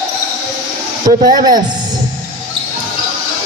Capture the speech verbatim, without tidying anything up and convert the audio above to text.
To Teves.